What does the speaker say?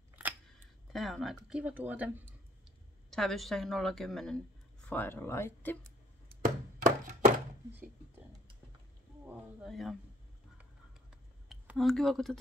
Tää on aika kiva tuote. Sävyssä 010 Firelight. Sitten tuolta ja on kiva, kun tätä.